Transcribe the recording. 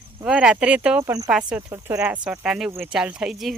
હવે રાત્રે તો પણ પાછો થોડા થોડા સોટા ને એવું ચાલુ થઈ ગયું.